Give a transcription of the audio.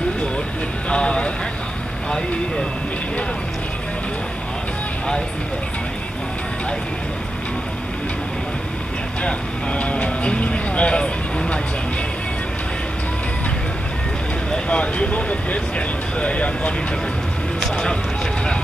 R I E S I E S I E S. Yeah. You know the place? It's yeah,